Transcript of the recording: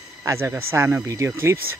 आजको सानो video clips.